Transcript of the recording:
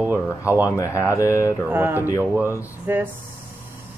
Or how long they had it, or what the deal was? This.